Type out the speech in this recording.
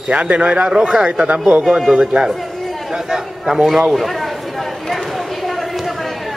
Si antes no era roja, esta tampoco, entonces claro. Estamos 1-1.